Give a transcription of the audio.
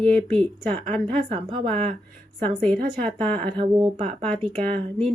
Yepi ca aṇḍasambhavā, saṃsedajātā athavopapātikā,